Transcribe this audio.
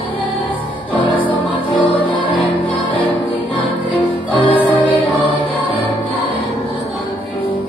Τώρα στο ματιό για ρεμ, για ρεμ την άκρη, τώρα σε μιλώ για ρεμ, για ρεμ το δάκρυ.